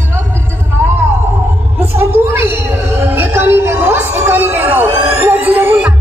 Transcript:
Duryodhana, Mosantuni, ekani bego, sekani bego, mo jirogun.